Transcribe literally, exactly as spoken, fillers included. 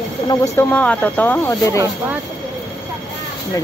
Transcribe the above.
Ano gusto mo? Ato to? O dire? Apat.